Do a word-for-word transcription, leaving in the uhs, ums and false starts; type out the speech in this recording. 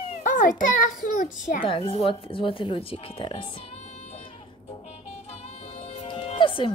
O, teraz ludzie. Tak, złoty, złoty ludzik teraz. Też sobie.